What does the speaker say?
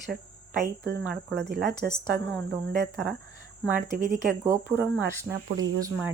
ಟೈಪಲ್ಲಿ ಮಾಡ್ಕೊಳ್ಳೋದಿಲ್ಲ, ಜಸ್ಟ್ ಅದನ್ನ ಒಂದು ಉಂಡೆ ಥರ ಮಾಡ್ತೀವಿ. ಇದಕ್ಕೆ ಗೋಪುರಂ ಅರಿಶಿನ ಪುಡಿ ಯೂಸ್ ಮಾಡಿ.